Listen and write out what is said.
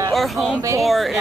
Our home port.